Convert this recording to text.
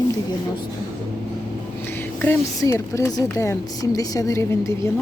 90. Крем-сир «Президент» 70 гривень 90.